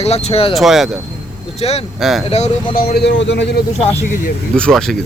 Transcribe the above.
1,06,000। 6,000। বুঝছেন? হ্যাঁ। এটা গরু মোটামুটি ধরো ওজন হয়েছিল 280 কেজি আর কি। 280 কেজি।